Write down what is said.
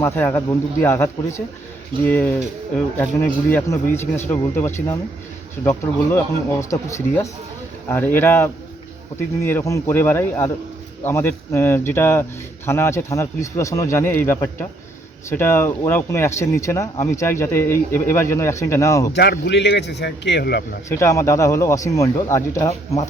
মাথায় আঘাত, বন্দুক দিয়ে আঘাত করেছে, দিয়ে একজনের গুলি এখনও বেরিয়েছে কিনা সেটা বলতে পারছি না আমি। সে ডক্টর বললো এখন অবস্থা খুব সিরিয়াস। আর এরা প্রতিদিনই এরকম করে বেড়ায়। আর আমাদের যেটা থানা আছে, থানার পুলিশ প্রশাসনও জানে এই ব্যাপারটা, সেটা ওরাও কোনো অ্যাকশন নিচ্ছে না। আমি চাই যাতে এবার যেন অ্যাকশনটা নেওয়া হোক। যার গুলি লেগেছে স্যার কে হলো আপনার? সেটা আমার দাদা হলো অসীম মণ্ডল। আর যেটা মাথায়